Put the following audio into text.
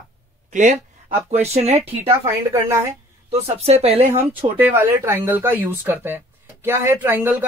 Clear? अब question है theta find करना है, तो सबसे पहले हम छोटे वाले ट्राइंगल का यूज करते हैं। क्या है ट्राइंगल का?